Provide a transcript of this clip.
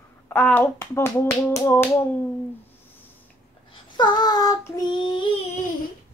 Ow. Fuck me.